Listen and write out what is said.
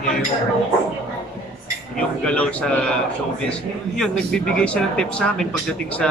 Niya yung galaw sa showbiz. Yun, nagbibigay siya ng tips sa amin pagdating sa